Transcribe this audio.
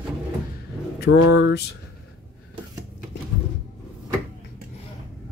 Drawers.